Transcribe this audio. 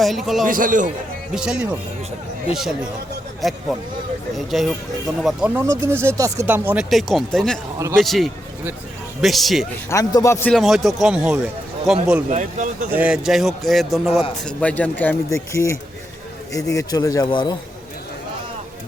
হেলি কলা হবে? বিশালি হবে। বিশালি হবে, বিশালি হবে এক পন। যাই হোক, ধন্যবাদ। অন্য অন্য দিনে যেহেতু আজকে দাম অনেকটাই কম, তাই না? বেশি বেশি। আমি তো ভাবছিলাম হয়তো কম হবে, কম বলবেন। যাই হোক, ধন্যবাদ ভাইজানকে। আমি দেখি এদিকে চলে যাব আরো।